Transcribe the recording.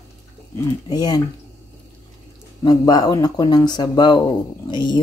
Ayan. Magbaon ako ng sabaw. Ayun.